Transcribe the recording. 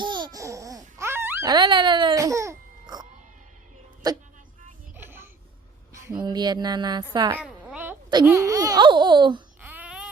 อะไรอะไรอะไรอะไร ตึก โรงเรียนนานาชาติ ตึงโอ้โอ้